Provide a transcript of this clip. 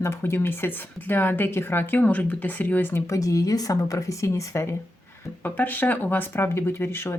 На вході в місяць. Для деяких раків можуть бути серйозні події саме в професійній сфері. По-перше, у вас справді будуть вирішувати.